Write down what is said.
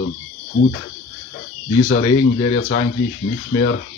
Gut, dieser Regen wäre jetzt eigentlich nicht mehr.